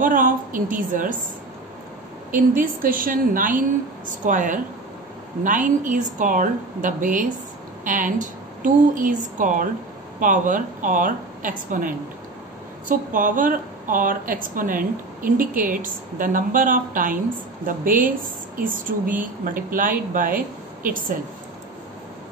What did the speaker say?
Power of integers. In this question 9 square, 9 is called the base and 2 is called power or exponent. So power or exponent indicates the number of times the base is to be multiplied by itself.